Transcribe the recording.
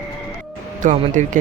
তো আমাদেরকে।